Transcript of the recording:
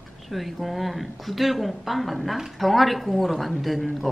저 이건 구들공빵 맞나? 병아리 콩으로 만든 거.